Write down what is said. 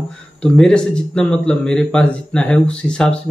तो मेरे से जितना मतलब मेरे पास जितना है उस हिसाब से।